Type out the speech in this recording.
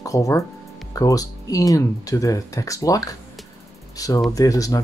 cover goes into the TextBlock. So this is not